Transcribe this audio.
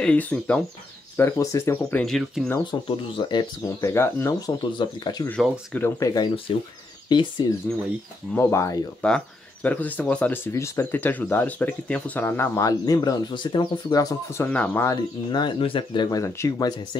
É isso então. Espero que vocês tenham compreendido que não são todos os apps que vão pegar, não são todos os aplicativos, jogos que irão pegar aí no seu PCzinho aí mobile, tá? Espero que vocês tenham gostado desse vídeo, espero ter te ajudado, espero que tenha funcionado na Mali. Lembrando, se você tem uma configuração que funciona na Mali, no Snapdragon mais antigo, mais recente,